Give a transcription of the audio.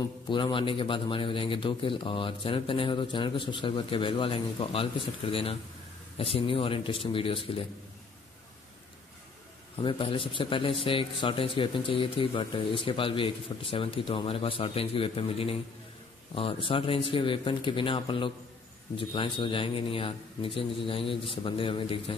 पूरा मारने के बाद हमारे हो जाएंगे 2 किल। और चैनल पर नए हो तो चैनल को सब्सक्राइब करके बेल वाले आइकन को ऑल पे सेट कर देना ऐसी न्यू और इंटरेस्टिंग वीडियोस के लिए। हमें सबसे पहले इससे एक शॉर्ट रेंज की वेपन चाहिए थी, बट इसके पास भी AK-47 थी, तो हमारे पास शॉर्ट रेंज की वेपन मिली नहीं। और शॉर्ट रेंज के वेपन के बिना अपन लोग जिपलाइन से तो जाएंगे नहीं यार, नीचे नीचे जाएंगे जिससे बंदे हमें दिख जाएं।